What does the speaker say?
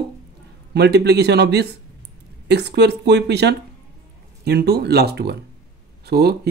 Multiplication of this x square coefficient into last one. So.